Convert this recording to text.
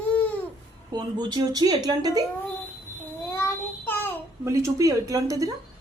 Phone బూచి వచ్చి ఎట్లా అంటది? మళ్ళీ చూపి, ఎట్లా అంటదిరా?